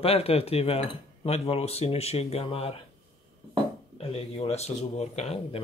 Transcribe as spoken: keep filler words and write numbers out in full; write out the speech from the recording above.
Elteltével nagy valószínűséggel már elég jó lesz az uborkánk, de